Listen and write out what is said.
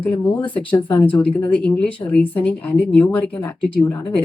ഇതിൽ മൂന്ന് സെക്ഷൻസ് ആണ് ചോദിക്കുന്നത്. English, reasoning and numerical aptitude ആണ് വരുന്നത്.